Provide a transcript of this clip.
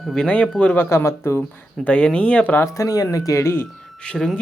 ವಿನಯಪೂರ್ವಕ ಮತ್ತು ದಯನೀಯ ಪ್ರಾರ್ಥನೆಯನ್ನು ಕೇಳಿ. ಶೃಂಗಿ.